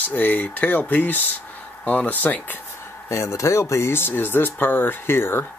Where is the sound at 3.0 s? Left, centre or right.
Left.